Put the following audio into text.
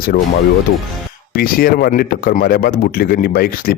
ખસેડવામાં આવ્યો હતો. પીસીઆર વાનને ટક્કર માર્યા બાદ બુટલેગરની બાઇક સ્લીપ.